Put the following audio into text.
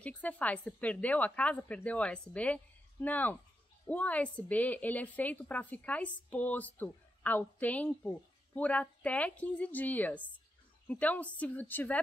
O que que você faz? Você perdeu a casa, perdeu o OSB? Não. O OSB, ele é feito para ficar exposto ao tempo por até 15 dias. Então, se tiver